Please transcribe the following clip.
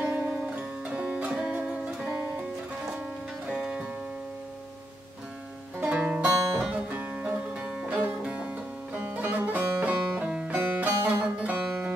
(no speech)